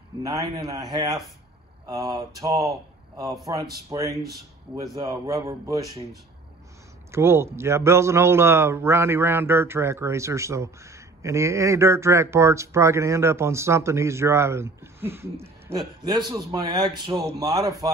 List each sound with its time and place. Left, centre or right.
0.2 s a man's voice: centre
7.1 s a man's voice: centre